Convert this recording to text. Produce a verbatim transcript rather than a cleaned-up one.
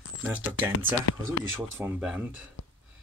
Mert a kence az úgyis ott van bent.